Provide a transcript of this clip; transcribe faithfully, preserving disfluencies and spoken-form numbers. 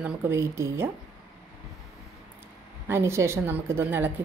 നമുക്ക് വെയിറ്റ് ചെയ്യാം. അതിനുശേഷം നമുക്കിതൊന്ന് ഇളക്കി.